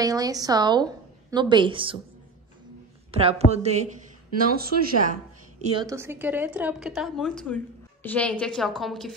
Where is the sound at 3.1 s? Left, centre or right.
Centre.